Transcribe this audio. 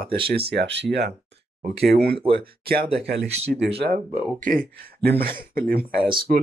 Împărtășesc iar și iar. Ok, chiar dacă le știi deja, ok, le mai ascult.